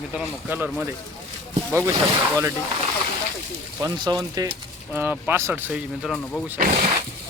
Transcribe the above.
मित्रांनो, कलरमध्ये बघू शकता क्वालिटी. 55 ते 65 साईज मित्रांनो, बघू शकता.